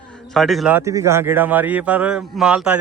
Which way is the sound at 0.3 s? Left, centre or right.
Centre.